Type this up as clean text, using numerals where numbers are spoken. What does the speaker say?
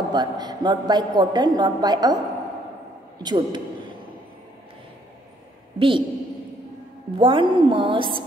Rubber, not by cotton, not by a jute. B. One must